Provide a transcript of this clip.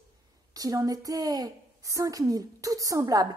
qu'il en était 5000, toutes semblables.